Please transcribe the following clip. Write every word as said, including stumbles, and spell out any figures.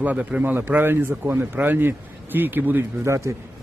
Влада приймала правильні закони, правильні ті, які будуть відповідати.